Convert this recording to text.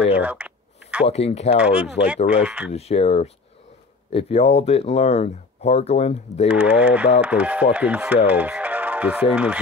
Fucking cowards like the rest of the sheriffs. If y'all didn't learn, Parkland, they were all about their fucking selves. The same as